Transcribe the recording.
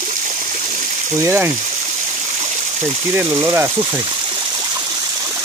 Pudieran sentir el olor a azufre.